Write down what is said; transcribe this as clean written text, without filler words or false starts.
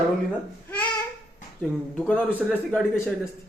अडवली ना? ते दुकानावर विसरली असती, गाडी कशी आली असती?